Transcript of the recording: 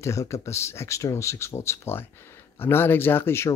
To hook up an external 6-volt supply. I'm not exactly sure.